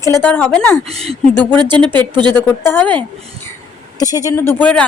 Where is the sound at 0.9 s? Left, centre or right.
Right.